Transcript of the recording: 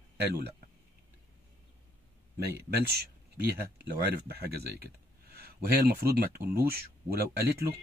قالوا لا، ما يقبلش بيها لو عرف بحاجة زي كده، وهي المفروض ما تقولوش، ولو قالت له.